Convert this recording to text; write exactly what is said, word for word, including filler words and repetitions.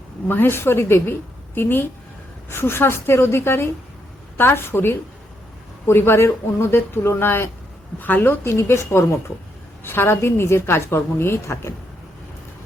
মহেশ্বরী দেবী, তিনি সুস্বাস্থ্যের অধিকারী, তার শরীর পরিবারের অন্যদের তুলনায় ভালো, তিনি বেশ কর্মঠ, সারাদিন নিজের কাজকর্ম নিয়েই থাকেন।